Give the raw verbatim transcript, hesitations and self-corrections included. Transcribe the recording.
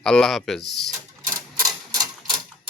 আল্লাহ হাফেজ।